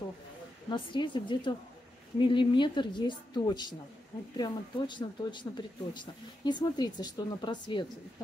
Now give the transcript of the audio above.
На срезе где-то миллиметр есть точно. Вот прямо точно, точно, приточно. Не смотрите, что на просвет.